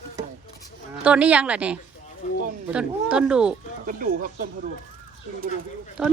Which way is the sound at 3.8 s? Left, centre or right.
Right.